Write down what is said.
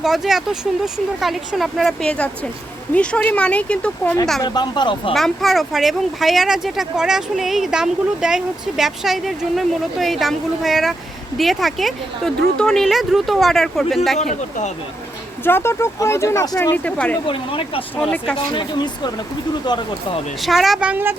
গজে এত সুন্দর সুন্দর কালেকশন আপনারা পেয়ে যাচ্ছেন। মিশরি মানেই কিন্তু কম দাম, bumper offer. Bumper offer. এবং ভাইয়ারা যেটা করে আসলে এই দামগুলো দেয় হচ্ছে ব্যবসায়ীদের জন্য, মূলত এই দামগুলো ভাইয়ারা দিয়ে থাকে। তো দ্রুত নিলে দ্রুত অর্ডার করবেন। দেখেন করতে হবে, যতটুকু প্রয়োজন আপনারা নিতে পারেন। পরিমাণ অনেক কাস্টমার আছে, এই কারণে কেউ মিস করবে না, খুবই দ্রুত অর্ডার করতে হবে। সারা বাংলাদেশ।